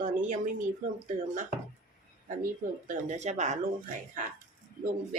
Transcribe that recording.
ตอนนี้ยังไม่มีเพิ่มเติมนะ ถ้ามีเพิ่มเติมเดี๋ยวจะบาลงให้ค่ะ ลง